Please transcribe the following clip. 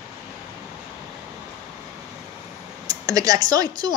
Avec l'accent et tout.